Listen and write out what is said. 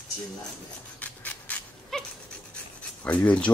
Do you like that? Are you enjoying?